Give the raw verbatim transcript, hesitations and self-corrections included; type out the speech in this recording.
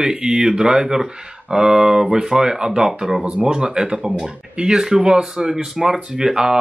И драйвер э, Wi-Fi адаптера, возможно, это поможет. И если у вас не Smart T V, а